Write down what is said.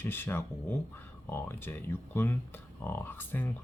실시하고 이제 육군 학생.